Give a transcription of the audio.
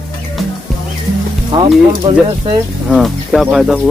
हाँ, पुल बनने से हाँ, क्या फायदा हुआ?